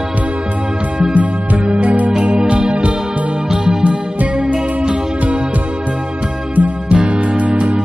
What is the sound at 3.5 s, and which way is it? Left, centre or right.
Music, centre.